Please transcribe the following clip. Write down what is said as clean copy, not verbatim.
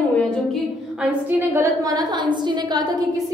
हुए हैं, जो कि आइंस्टीन ने गलत माना था। आइंस्टीन ने कहा था कि किसी